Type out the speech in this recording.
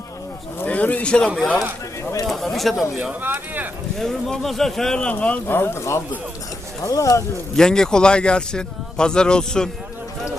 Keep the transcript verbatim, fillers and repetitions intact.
Devri iş adamı ya. Adam iş adamı ya. Devrim olmasa çayırla kaldı. Kaldı kaldı. Vallahi diyorum. Yenge kolay gelsin. Pazar olsun.